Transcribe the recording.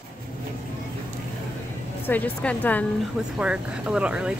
So I just got done with work a little early.